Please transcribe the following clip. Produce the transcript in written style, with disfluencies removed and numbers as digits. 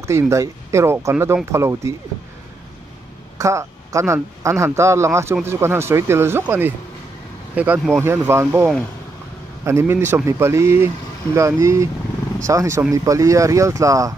Te indaih erawh kan la dawng pha lo tih kha kan han an han tar lang a, chung te chu kan han sawi tel zawk a ni. Hei kan hmuh ang hian Vanbawng a nimin ni 24 ni 2024 a rial tla.